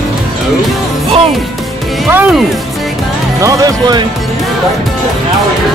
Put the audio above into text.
Oh! Oh! Not this way.